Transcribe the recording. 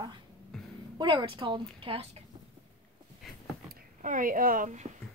Whatever it's called, task. Alright.